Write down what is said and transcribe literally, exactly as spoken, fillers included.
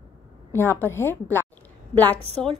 यहाँ पर है black black salt.